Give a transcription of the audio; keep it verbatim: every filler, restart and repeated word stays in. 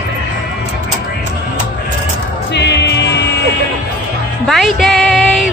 Bye, Dave!